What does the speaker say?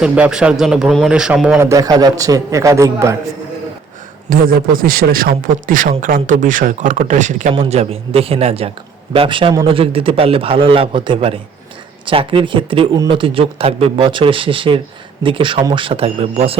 ব্যবসার জন্য ভ্রমণের সম্ভাবনা দেখা যাচ্ছে একাধিকবার। 2025 সালে সম্পত্তি সংক্রান্ত বিষয় কর্কট রাশির কেমন যাবে দেখে নেওয়া যাক। ব্যবসায় মনোযোগ দিতে পারলে ভালো লাভ হতে পারে। চাকরির ক্ষেত্রে উন্নতির যোগ থাকবে। বছরের শেষের দিকে সমস্যা থাকবে। বছর।